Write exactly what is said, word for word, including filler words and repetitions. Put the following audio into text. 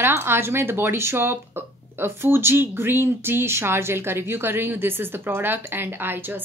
आज मैं the Body Shop Fuji green tea shower gel का रिव्यू कर रही हूँ। This is the product and I just